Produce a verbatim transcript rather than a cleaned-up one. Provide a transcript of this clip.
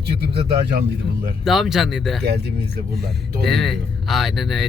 Küçüklüğümüzde daha canlıydı bunlar. Daha mı canlıydı? Geldiğimizde bunlar. Değil mi? Doluydu. Aynen öyle.